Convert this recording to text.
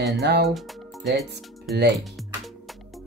And now let's play.